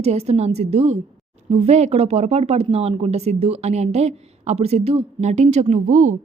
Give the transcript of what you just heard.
చేస్తున్నాను సిద్ధు, నువ్వే ఎక్కడో పొరపాటు పడుతున్నావు అనుకుంటా సిద్ధు అని అంటే అప్పుడు సిద్ధు నటించకు నువ్వు.